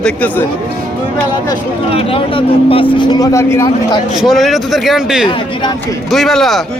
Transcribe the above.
দেখতেছে। দুই বেলাতে 17-18টা দুধ পাচ্ছি, 16টার গ্যারান্টি থাকছে। 16 লিটার দুধের গ্যারান্টি। গ্যারান্টি। দুই বেলা। দুই।